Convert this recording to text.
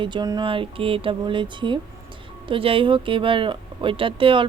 এই জন্য আর কি এটা বলেছি। তো যাই হোক, এবার ওইটাতে অল্প।